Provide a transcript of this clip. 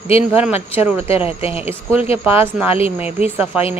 दिन भर मच्छर उड़ते रहते हैं। स्कूल के पास नाली में भी सफाई।